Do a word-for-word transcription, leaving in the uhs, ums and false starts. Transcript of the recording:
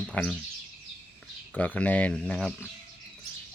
พัน กว่าคะแนนนะครับ